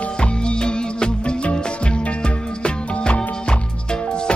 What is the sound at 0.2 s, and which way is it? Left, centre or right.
Music, left.